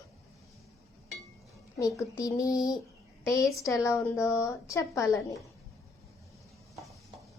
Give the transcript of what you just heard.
మీకు తిని టేస్ట్ ఎలా ఉందో చెప్పాలని.